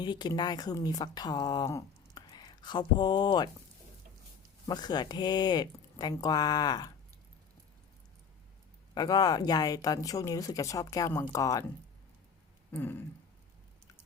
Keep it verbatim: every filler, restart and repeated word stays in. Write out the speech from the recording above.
ที่กินได้คือมีฟักทอง ข้าวโพด มะเขือเทศ แตงกวา แล้วก็ยายตอนช่วงนี้รู้สึกจะชอบแก้วมังกร อืม